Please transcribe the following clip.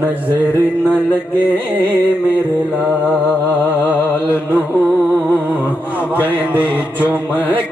नजर न लगे मेरे लाल नूं, कहंदे चुम।